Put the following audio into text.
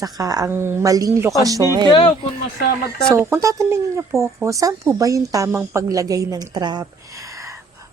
Saka ang maling lokasyon. Pagdidaw kung masamad. So, kung tatanungin niyo po ako, saan po ba yung tamang paglagay ng trap?